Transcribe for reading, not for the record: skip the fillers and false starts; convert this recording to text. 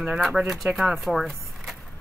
They're not ready to take on a fourth.